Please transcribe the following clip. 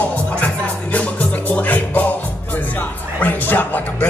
I'm acting like the devil 'cause I'm full of 8 ball. Ring shot like a.